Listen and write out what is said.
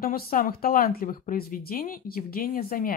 Одном из самых талантливых произведений Евгения Замятина.